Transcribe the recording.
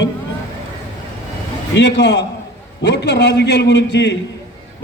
ఈ యొక్క ఓట్ల రాజకీయాల గురించి.